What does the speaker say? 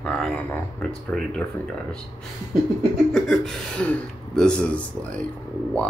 I don't know. It's pretty different, guys. This is like, wow.